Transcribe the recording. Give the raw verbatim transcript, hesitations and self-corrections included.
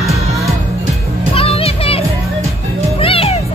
Follow me, please. Please.